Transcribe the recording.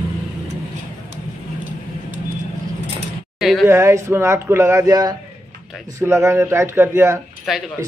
ये जो है इसको नाट को लगा दिया, इसको लगा के टाइट कर दिया।